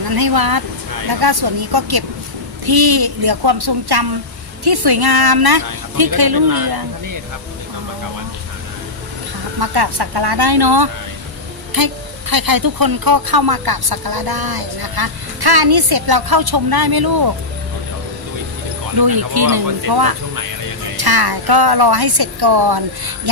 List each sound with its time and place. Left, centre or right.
0.1 s speech: right
9.6 s speech: right
18.9 s speech: right